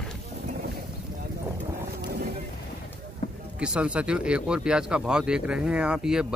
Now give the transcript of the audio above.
किसान साथियों, एक और प्याज का भाव देख रहे हैं आप, ये।